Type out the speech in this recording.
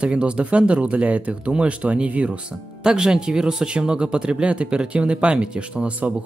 Windows Defender удаляет их, думая, что они вирусы. Также антивирус очень много потребляет оперативной памяти, что на слабых